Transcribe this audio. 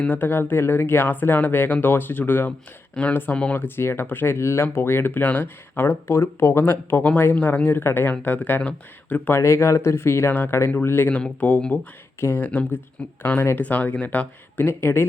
ഇന്നത്തെ കാലത്ത് എല്ലാവരും ഗ്യാസിലാണ് വേഗം ദോശ ചുടുക, അങ്ങനെയുള്ള സംഭവങ്ങളൊക്കെ ചെയ്യുക കേട്ടോ. പക്ഷേ എല്ലാം പുകയടുപ്പിലാണ്. അവിടെ ഇപ്പോൾ ഒരു പുകമയം നിറഞ്ഞൊരു കടയാണ് കേട്ടോ അത്. കാരണം ഒരു പഴയ കാലത്തൊരു ഫീലാണ് ആ കടേന്റെ ഉള്ളിലേക്ക് നമുക്ക് പോകുമ്പോൾ നമുക്ക് കാണാനായിട്ട് സാധിക്കുന്നത് കേട്ടോ. പിന്നെ ഇടയിൽ.